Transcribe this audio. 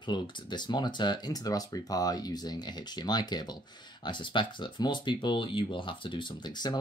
plugged this monitor into the Raspberry Pi using a HDMI cable. I suspect that for most people you will have to do something similar.